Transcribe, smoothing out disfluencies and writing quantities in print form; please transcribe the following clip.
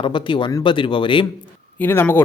69 രൂപ വരെയും. ഇനി നമുക്ക്